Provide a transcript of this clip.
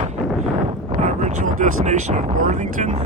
My original destination of Worthington.